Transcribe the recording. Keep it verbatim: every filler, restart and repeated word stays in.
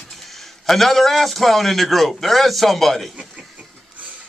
Another ass clown in the group. There is somebody.